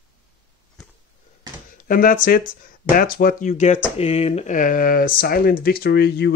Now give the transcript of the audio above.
And that's it. That's what you get in Silent Victory.